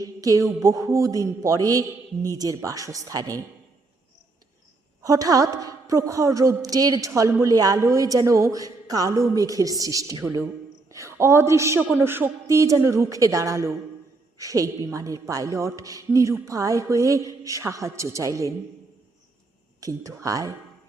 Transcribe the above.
কেউ বহুদিন পরে নিজের বাসস্থানে। হঠাৎ প্রখর রৌদ্রের ঝলমলে আলোয় যেন কালো মেঘের সৃষ্টি হলো। অদৃশ্য কোনো শক্তি যেন রুখে দাঁড়ালো। সেই বিমানের পাইলট নিরুপায় হয়ে সাহায্য চাইলেন, কিন্তু হায়!